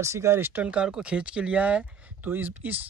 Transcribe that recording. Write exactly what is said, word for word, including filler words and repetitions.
R C car stunt car को खींच के लिया है। तो इस इस।